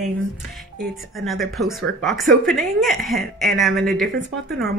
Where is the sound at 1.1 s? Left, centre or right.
Centre.